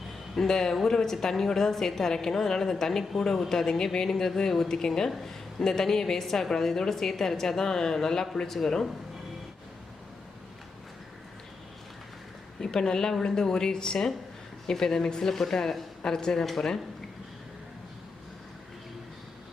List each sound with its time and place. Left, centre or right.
0.3 s a woman's voice: centre
12.5 s a woman's voice: centre